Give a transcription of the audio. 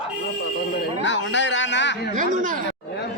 నా ఉన్నాయి రానా.